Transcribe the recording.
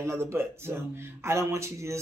Another book. So I don't want you to just